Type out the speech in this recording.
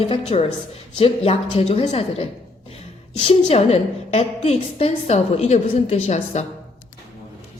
Manufacturers, 즉 약 제조 회사들을. 심지어는 at the expense of, 이게 무슨 뜻이었어?